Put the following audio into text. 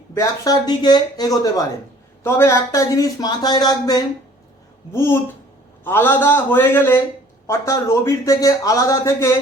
ব্যবসার দিকে এগোতে পারেন। তবে একটা জিনিস মাথায় রাখবেন, বুধ আলাদা হয়ে গেলে, অর্থাৎ রবির থেকে আলাদা থেকে।